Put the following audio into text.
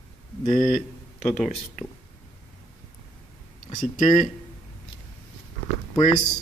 de todo esto. Así que, pues.